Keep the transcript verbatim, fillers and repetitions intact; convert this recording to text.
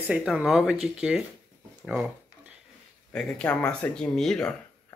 Receita nova de quê? Ó, pega aqui a massa de milho, ó.